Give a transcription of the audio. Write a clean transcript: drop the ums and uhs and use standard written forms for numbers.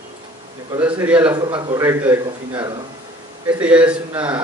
¿De acuerdo? Esa sería la forma correcta de confinar, ¿no? Este ya es una